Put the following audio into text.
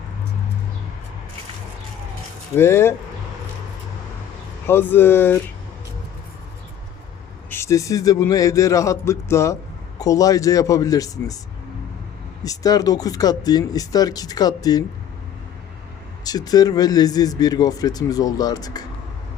Ve hazır. İşte siz de bunu evde rahatlıkla kolayca yapabilirsiniz. İster 9 kat deyin, ister kit kat deyin. Çıtır ve leziz bir gofretimiz oldu artık.